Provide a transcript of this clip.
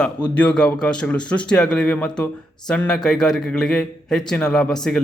ಉದ್ಯೋಗಾವಕಾಶಗಳು ಸೃಷ್ಟಿಯಾಗಲಿವೆ ಮತ್ತು ಸಣ್ಣ ಕೈಗಾರಿಕೆಗಳಿಗೆ ಹೆಚ್ಚಿನ ಲಾಭ ಸಿಗಲಿದೆ.